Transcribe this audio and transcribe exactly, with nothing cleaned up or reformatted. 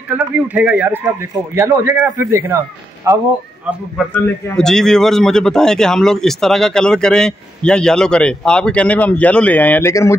Colour नहीं उठेगा यार उसमें, आप देखो येलो हो जाएगा ना, फिर देखना। अब वो आप बर्तन लेके आए। जी व्यूवर्स, मुझे बताएं कि हम लोग इस तरह का कलर करें या येलो करें। आपके कहने पे हम येलो ले आए हैं, लेकिन मुझे।